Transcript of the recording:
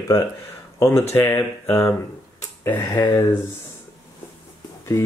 But on the tab, it has the